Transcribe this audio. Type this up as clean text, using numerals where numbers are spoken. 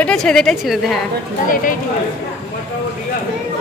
এটাই ছেড়ে দে, এটাই ছেড়ে দে। হ্যাঁ, তাহলে এটাই ঠিক আছে।